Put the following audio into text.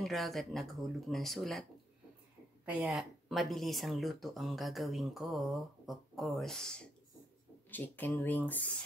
Drug at naghulog ng sulat. Kaya mabilis ang luto ang gagawin ko. Of course, chicken wings.